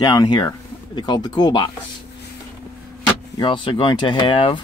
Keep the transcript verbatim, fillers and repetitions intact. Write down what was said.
down here. They call it the cool box. You're also going to have